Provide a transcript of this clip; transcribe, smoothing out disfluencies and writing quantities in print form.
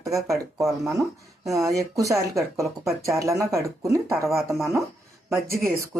కడుక్కోవాలి మనం. ఎక్కువ సార్లు కడుక్కోవాలి, ఒక 10 సార్లన్నా కడుక్కుని తర్వాత మనం మజ్జిగ వేసుకుని.